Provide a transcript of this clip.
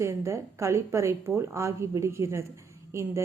சேர்ந்த கழிப்பறை போல் ஆகிவிடுகிறது. இந்த.